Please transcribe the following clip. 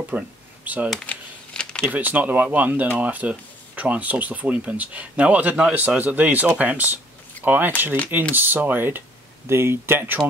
Footprint. So if it's not the right one, then I'll have to try and source the falling pins. Now what I did notice though is that these op amps are actually inside the Datron